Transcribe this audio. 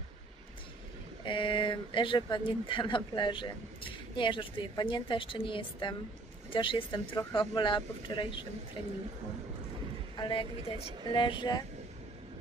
Leżę padnięta na plaży. Nie, żartuję, padnięta jeszcze nie jestem. Chociaż jestem trochę obolała po wczorajszym treningu. Ale jak widać, leżę.